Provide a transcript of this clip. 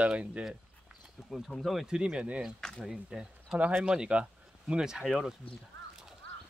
이제 조금 정성을 들이면은 저희 이제 선왕 할머니가 문을 잘 열어줍니다.